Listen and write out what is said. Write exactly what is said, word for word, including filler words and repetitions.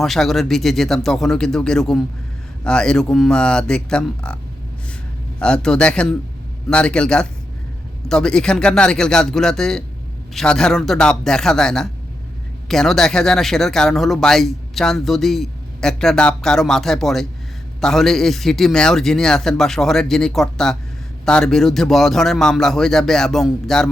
মহাসাগরের বিচে যেতাম, তখনও কিন্তু এরকম এরকম দেখতাম। তো দেখেন নারিকেল গাছ। তবে এখানকার নারিকেল গাছগুলাতে সাধারণত ডাব দেখা যায় না। কেন দেখা যায় না সেটার কারণ হলো, বাই চান্স যদি একটা ডাব কারো মাথায় পড়ে, তাহলে এই সিটি মেয়র যিনি আছেন বা শহরের যিনি কর্তা, তার বিরুদ্ধে বড় ধরনের মামলা হয়ে যাবে এবং যার।